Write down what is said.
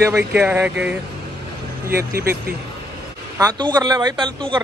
ये भाई क्या है क्या ये ती बेती। हाँ तू कर ले भाई, पहले तू कर।